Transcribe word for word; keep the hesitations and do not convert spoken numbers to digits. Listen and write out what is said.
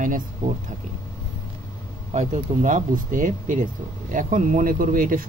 Minus four থাকে। হয়তো তোমরা বুঝতে পেরেছো। এখন মনে করবে এটা।